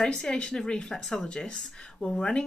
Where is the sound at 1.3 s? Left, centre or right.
Left.